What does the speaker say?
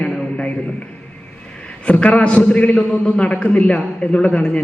ഉണ്ടായിരുന്നത്. സർക്കാർ ആശുപത്രികളിലൊന്നും ഒന്നും നടക്കുന്നില്ല എന്നുള്ളതാണ് ഞാൻ.